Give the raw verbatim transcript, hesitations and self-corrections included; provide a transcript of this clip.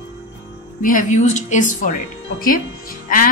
We have used is for it. Okay. And